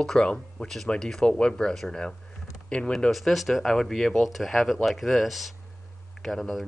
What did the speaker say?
Chrome, which is my default web browser now. In Windows Vista, I would be able to have it like this. Got another